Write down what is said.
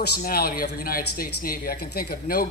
Personality of our United States Navy. I can think of no